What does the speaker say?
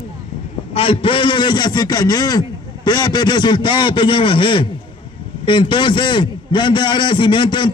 Al pueblo de Jasykañy, péa pe resultado pe ñag̃uahẽ. Entonces, ñande agradecimiento.